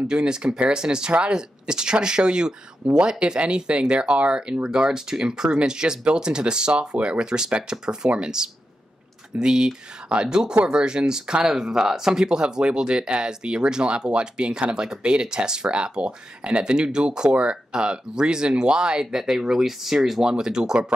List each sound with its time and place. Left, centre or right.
0.1 s speech: right